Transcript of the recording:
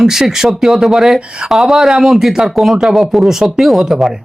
আংশিক সত্যি হতে পারে, আবার এমনকি তার কোনোটা বা পুরো সত্যিও হতে পারে।